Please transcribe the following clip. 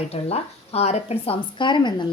ആയിട്ടുള്ള ഹാരപ്പൻ സംസ്കാരം എന്നുള്ള.